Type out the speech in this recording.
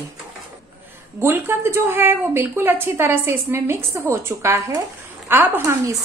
गुलकंद जो है वो बिल्कुल अच्छी तरह से इसमें मिक्स हो चुका है। अब हम इस